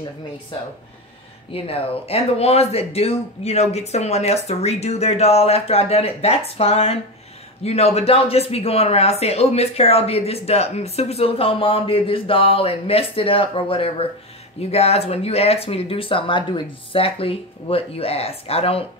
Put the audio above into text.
Of me, so, you know, and the ones that do, you know, get someone else to redo their doll after I done it, that's fine, you know, but don't just be going around saying, oh, Miss Carol did this doll, Super Silicone Mom did this doll and messed it up or whatever. You guys, when you ask me to do something, I do exactly what you ask. I don't